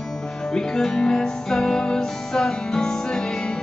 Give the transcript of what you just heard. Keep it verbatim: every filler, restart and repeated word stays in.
We could miss those southern cities.